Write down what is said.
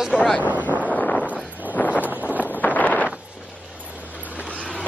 Let's go right.